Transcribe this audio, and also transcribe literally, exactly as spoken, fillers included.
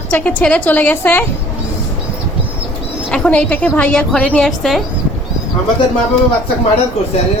বাচ্চাকে ছেড়ে চলে গেছে, এখন এইটাকে ভাইয়া ঘরে নিয়ে আসছে। আমাদের মা বাবা বাচ্চাকে মার্ডার করছে আর।